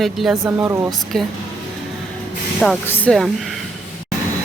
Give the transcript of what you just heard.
Для заморозки. Так, все.